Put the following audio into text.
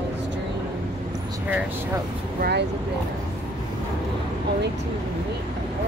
Dreams and cherished hopes rise above, only to meet a